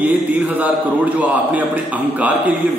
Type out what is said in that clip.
ये 3000 करोड़ जो आपने अपने अहंकार के लिए।